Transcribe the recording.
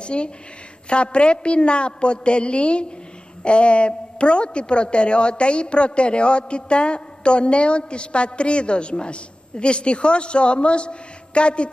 Θα πρέπει να αποτελεί πρώτη προτεραιότητα ή προτεραιότητα των νέων της πατρίδος μας. Δυστυχώς όμως κάτι